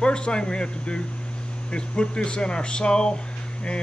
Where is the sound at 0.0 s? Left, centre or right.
Left.